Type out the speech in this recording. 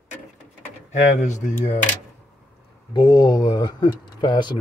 Had is the bowl fastener.